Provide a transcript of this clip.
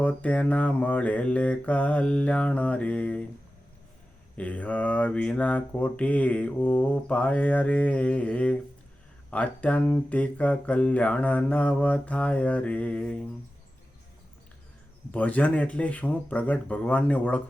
તેના મળેલે કલ્યાણ રે, એહ વિના કોટી ઉપાય રે, આત્યંતિક કલ્યાણ નવ થાય રે. ભજન એટલે શું? પ્રગટ ભગવાનને ઓળખવા.